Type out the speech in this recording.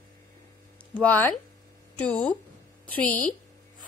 1, 2, 3,